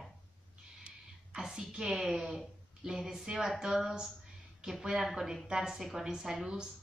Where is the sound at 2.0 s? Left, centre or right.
Centre.